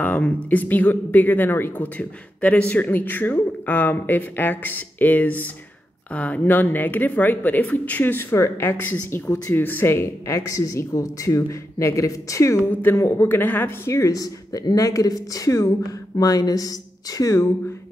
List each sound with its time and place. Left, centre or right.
0.0 s speech: left
2.0 s speech: left
10.0 s speech: left
13.3 s speech: left
13.8 s speech: left
14.1 s speech: left
17.2 s speech: left